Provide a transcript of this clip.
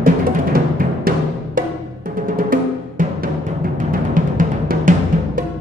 (no speech)